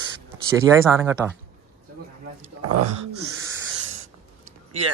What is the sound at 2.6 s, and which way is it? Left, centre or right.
Speech, right.